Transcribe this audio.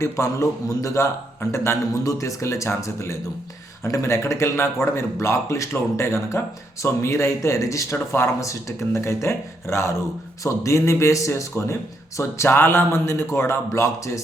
పనులు ముందుగా అంటే దాన్ని ముందుకు తీసుకెళ్లే ఛాన్స్ అయితే లేదు. అంటే మీరు ఎక్కడికి వెళ్ళినా కూడా మీరు బ్లాక్ లిస్ట్లో ఉంటే కనుక సో మీరైతే రిజిస్టర్డ్ ఫార్మసిస్ట్ కిందకైతే రారు. సో దీన్ని బేస్ చేసుకొని సో చాలామందిని కూడా బ్లాక్ చేసి.